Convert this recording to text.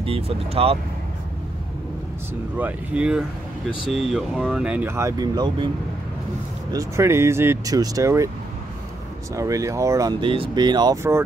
For the top, it's right here. You can see your horn and your high beam, low beam. It's pretty easy to steer it. It's not really hard on these being off-road.